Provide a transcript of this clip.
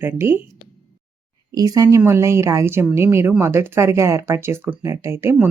రండి. ఈశాన్య మూలన ఈ రాగి చెంబుని మీరు మొదటిసారిగా ఏర్పాటు చేసుకుంటున్నట్టయితే.